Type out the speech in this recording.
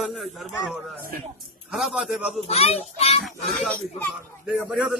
गड़बड़ हो रहा है, खराब बात है बाबू, लड़का भी बढ़िया।